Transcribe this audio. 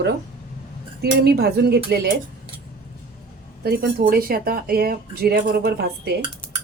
तीळ मी भाजून घेतलेले आहेत, तरी पण थोडेसे आता या जिऱ्याबरोबर भाजते.